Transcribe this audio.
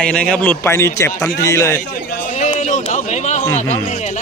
นะครับ หลุดไปนี่เจ็บทันทีเลย อื้อหือ